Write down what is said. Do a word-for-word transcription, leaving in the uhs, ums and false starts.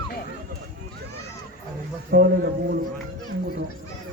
Tole la bulu nguto.